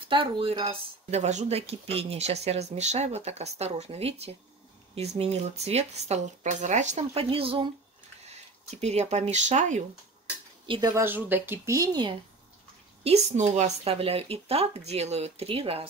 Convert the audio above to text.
Второй раз. Довожу до кипения. Сейчас я размешаю вот так осторожно. Видите? Изменила цвет, стал прозрачным под низом. Теперь я помешаю и довожу до кипения. И снова оставляю. И так делаю 3 раза.